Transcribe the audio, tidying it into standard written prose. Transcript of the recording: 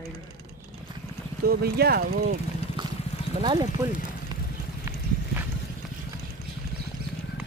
तो भैया वो बना ले पुल।